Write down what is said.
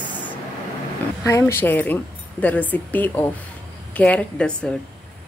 I am sharing the recipe of carrot dessert.